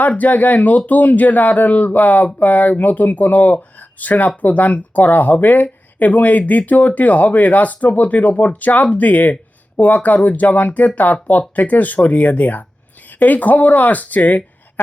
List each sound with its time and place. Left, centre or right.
0.2 s speech: left